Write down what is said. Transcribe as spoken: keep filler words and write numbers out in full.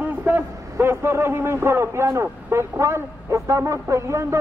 De este régimen colombiano, del cual estamos peleando.